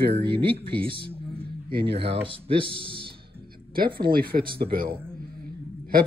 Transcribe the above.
Very unique piece in your house. This definitely fits the bill.